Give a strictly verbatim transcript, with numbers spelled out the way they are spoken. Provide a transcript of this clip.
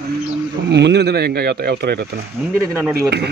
ಮುಂದಿನ ದಿನ ಹೆಂಗೆ ಯಾವ ಯಾವ ಥರ ಇರುತ್ತೆ? ಮುಂದಿನ ದಿನ ನೋಡಿ, ಇವತ್ತು.